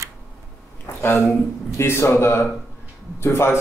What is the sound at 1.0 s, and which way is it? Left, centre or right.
Speech, left.